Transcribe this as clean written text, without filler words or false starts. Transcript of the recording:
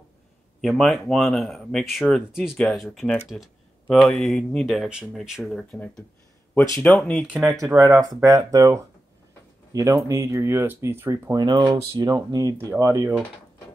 You might want to make sure that these guys are connected. Well, you need to actually make sure they're connected. What you don't need connected right off the bat, though, you don't need your USB 3.0s, you don't need the audio.